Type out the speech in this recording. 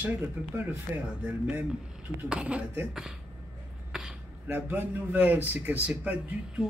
Elle ne peut pas le faire d'elle-même tout autour de la tête. La bonne nouvelle, c'est qu'elle ne s'est pas du tout.